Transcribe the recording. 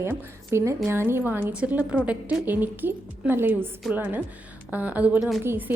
പിന്നെ ഞാൻ ഈ വാങ്ങിച്ചിട്ടുള്ള പ്രൊഡക്റ്റ് എനിക്ക് നല്ല യൂസ്ഫുള്ളാണ്. അതുപോലെ നമുക്ക് ഈസി.